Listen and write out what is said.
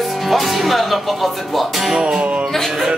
Вам всім, наверное, по 22. Ну,